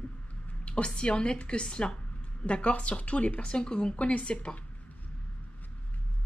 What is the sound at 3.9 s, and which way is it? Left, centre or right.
Speech, left.